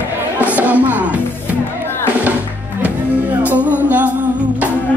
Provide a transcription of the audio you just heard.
Somehow. Oh no.